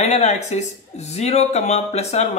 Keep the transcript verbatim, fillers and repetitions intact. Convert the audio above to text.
Minor axis zero comma plus or